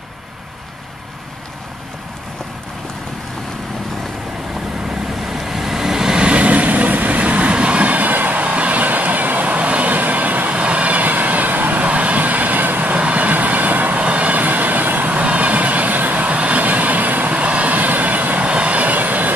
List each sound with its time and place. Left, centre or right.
4.8 s vehicle: centre
6.2 s vehicle: right
10.5 s vehicle: right
17.3 s vehicle: right
18.4 s vehicle: right